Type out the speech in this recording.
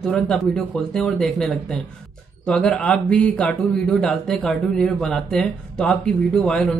तुरंत आप वीडियो खोलते हैं और देखने लगते हैं। तो अगर आप भी कार्टून वीडियो डालते हैं, कार्टून वीडियो बनाते हैं, तो आपकी वीडियो वायरल होने।